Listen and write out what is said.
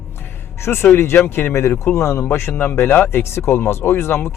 Şu söyleyeceğim kelimeleri kullananın başından bela eksik olmaz. O yüzden bu